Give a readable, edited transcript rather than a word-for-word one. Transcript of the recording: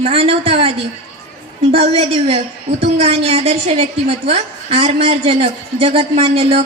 मानवतावादी, भव्य दिव्य, उत्तुंग आणि आदर्श व्यक्तिमत्व, आरमार जनक, जगतमान्य. लोक.